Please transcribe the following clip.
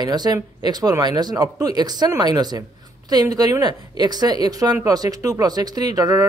Minus m, x4 minus n, up to xn minus m। ତ ଏମିତି କରିବି ନା, x1 plus x2 plus x3 dot.